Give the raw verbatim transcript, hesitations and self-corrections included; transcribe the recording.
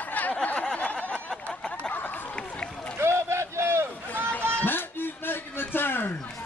Go, Matthew! Matthew's making the turn.